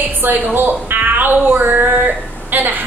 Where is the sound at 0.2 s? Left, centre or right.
Right.